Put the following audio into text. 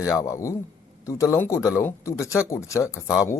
ရပါဘူး။သူတလုံးကိုတလုံးသူတစ်ချက်ကိုတစ်ချက်ကစားဖို့။